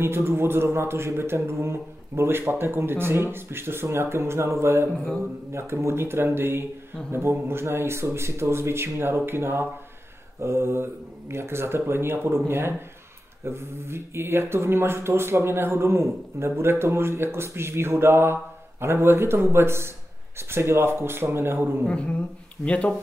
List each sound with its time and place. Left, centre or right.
0.0 s speech: right
4.9 s mantra: centre
5.5 s speech: right
21.8 s a woman's voice: centre